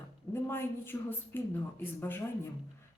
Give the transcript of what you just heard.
Не має нічого спільного із бажанням.